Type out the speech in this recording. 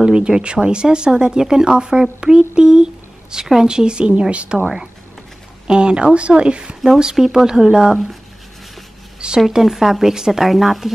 With your choices so that you can offer pretty scrunchies in your store. And also, if those people who love certain fabrics that are not